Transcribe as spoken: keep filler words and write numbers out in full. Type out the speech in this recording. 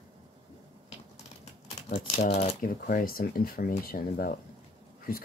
Let's uh, give Aquarius some information about who's